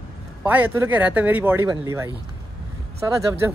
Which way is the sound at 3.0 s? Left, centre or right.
Centre.